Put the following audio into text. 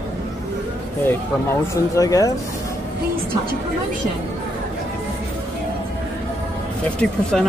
Okay, promotions, I guess. Please touch a promotion. 50%